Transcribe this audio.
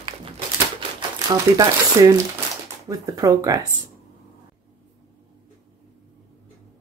I'll be back soon with the progress.